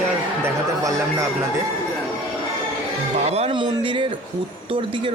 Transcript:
আর দেখাতে পারলাম না আপনাদের। বাবার মন্দিরের উত্তর দিকে।